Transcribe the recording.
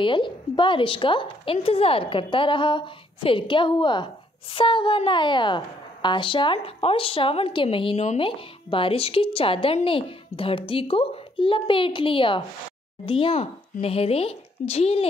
कोयल बारिश का इंतज़ार करता रहा। फिर क्या हुआ? सावन आया। आषाढ़ और श्रावण के महीनों में बारिश की चादर ने धरती को लपेट लिया। नदियाँ, नहरें, झीलें।